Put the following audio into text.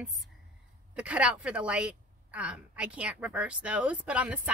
The cutout for the light, I can't reverse those, but on the side.